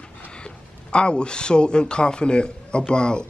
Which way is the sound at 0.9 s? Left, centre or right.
Left.